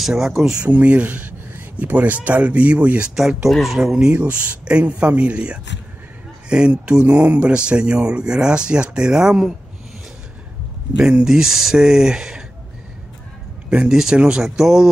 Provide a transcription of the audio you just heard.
Se va a consumir y por estar vivo y estar todos reunidos en familia. En tu nombre, Señor, gracias te damos. Bendícenos a todos.